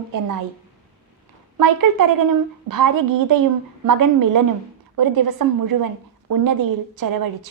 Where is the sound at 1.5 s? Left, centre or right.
Right.